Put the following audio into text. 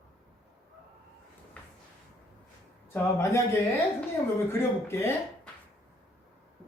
자, 만약에 선생님 한번 그려볼게.